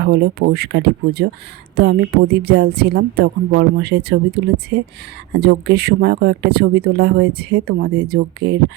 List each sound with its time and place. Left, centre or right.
0.0 s speech: right